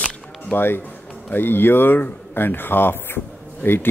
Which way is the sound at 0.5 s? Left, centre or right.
Left.